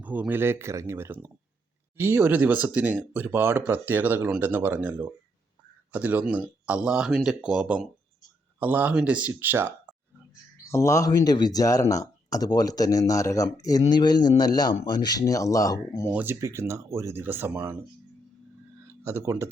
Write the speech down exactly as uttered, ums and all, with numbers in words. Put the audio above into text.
ഭൂമിയിലേക്ക് ഇറങ്ങി വരുന്നു. ഈ ഒരു ദിവസത്തിന് ഒരുപാട് പ്രത്യേകതകളുണ്ടെന്ന് പറഞ്ഞല്ലോ. അതിലൊന്ന് അള്ളാഹുവിന്റെ കോപം, അള്ളാഹുവിന്റെ ശിക്ഷ, അള്ളാഹുവിന്റെ വിചാരണ, അതുപോലെ തന്നെ നരകം എന്നിവയിൽ നിന്നെല്ലാം മനുഷ്യനെ അള്ളാഹു മോചിപ്പിക്കുന്ന ഒരു ദിവസമാണ്. അതുകൊണ്ട്.